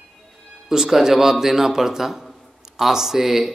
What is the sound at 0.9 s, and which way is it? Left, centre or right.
Speech, centre.